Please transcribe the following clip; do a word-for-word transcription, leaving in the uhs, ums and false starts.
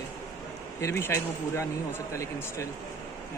फिर भी शायद वो पूरा नहीं हो सकता, लेकिन स्टिल।